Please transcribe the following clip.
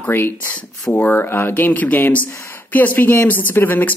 Great for GameCube games. PSP games, it's a bit of a mixed